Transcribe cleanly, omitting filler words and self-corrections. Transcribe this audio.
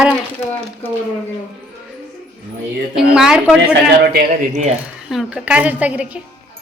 ಹಿಂಗ್ ಮಾರ್ ಕೊಟ್ಬಿಟ್ರೆ. ಸಜ್ಜ ರೊಟ್ಟಿ ಆಗೋದು ಇದೆಯಾ? ಕಾಲೇಜ್ ತೆಗಿರಕ್ಕೆ.